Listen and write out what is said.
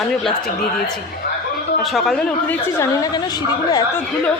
আমিও প্লাস্টিক দিয়ে দিয়েছি। আর সকালবেলা উঠে দেখছি জানি না কেন সিঁড়িগুলো এত ধুলো।